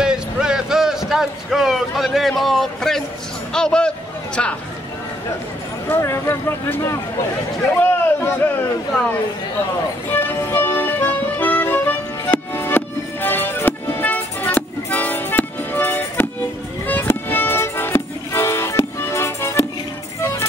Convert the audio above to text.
First dance goes by the name of Prince Albert. Sorry, I've got my mouth full. 1, 2, 3, 4.